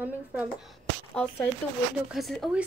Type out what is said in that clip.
Coming from outside the window because it always.